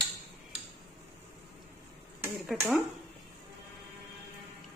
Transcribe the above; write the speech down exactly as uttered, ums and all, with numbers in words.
இருக்கட்டும்.